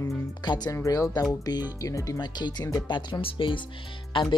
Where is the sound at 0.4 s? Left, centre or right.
Left.